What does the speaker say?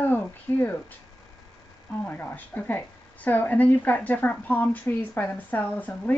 Cute. Oh my gosh. Okay. So, and then you've got different palm trees by themselves and